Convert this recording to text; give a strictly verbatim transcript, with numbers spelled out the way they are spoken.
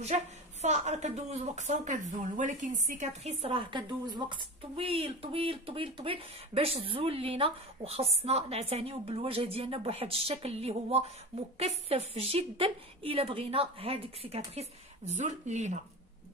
الوجه فراه كدوز وقتها وكتزول، ولكن ال cicatrice راه كدوز وقت طويل طويل طويل طويل باش تزول لينا، وخصنا نعتنيو بالوجه ديالنا بواحد الشكل اللي هو مكثف جدا الا بغينا هذيك cicatrice تزول لينا.